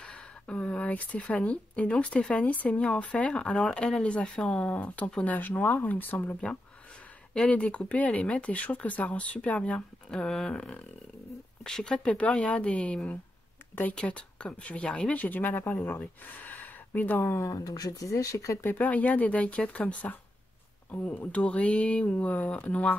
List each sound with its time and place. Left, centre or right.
0.0 s speech: centre
17.4 s speech: left
18.6 s speech: left